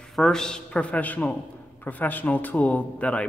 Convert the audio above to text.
First professional tool that I